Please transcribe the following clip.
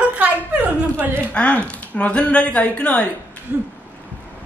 കയ്പ് തോന്നും പോലെ. ആ മധുരം ഉണ്ടായി കഴിക്കണ മാതിരി.